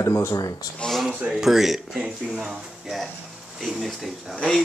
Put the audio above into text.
The most rings. All I'm gonna say Period. King Phenom got 8 mixtapes out. 8.